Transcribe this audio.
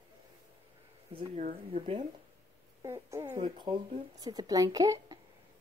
Is it your bin? Is it clothes bin? Is it the blanket?